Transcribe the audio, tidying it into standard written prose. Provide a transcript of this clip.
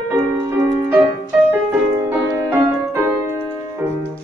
(no speech)